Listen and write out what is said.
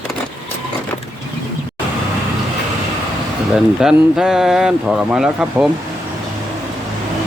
แทนแทนแทนถอดออกมาแล้วครับผม